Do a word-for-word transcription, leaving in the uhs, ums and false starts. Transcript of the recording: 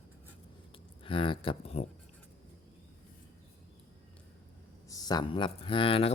ห้ากับหก สำหรับห้านะครับ.